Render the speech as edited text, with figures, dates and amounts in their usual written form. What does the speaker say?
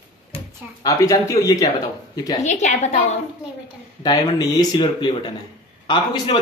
अच्छा। आप ये जानती हो ये क्या है? बताओ ये क्या है? ये क्या है बताओ। Diamond play button. Diamond नहीं है, ये silver play button है। आपको किसने